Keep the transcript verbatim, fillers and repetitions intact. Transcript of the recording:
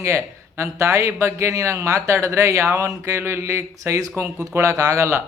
ನನ್ನ ತಾಯಿ ಬಗ್ಗೆ ನೀನು ಹಂಗೆ ಮಾತಾಡಿದ್ರೆ ಯಾವನ ಕೈಲೂ ಇಲ್ಲಿ ಸಹಿಸ್ಕೊಂಡು ಕೂತ್ಕೊಳ್ಳೋಕೆ ಆಗಲ್ಲ.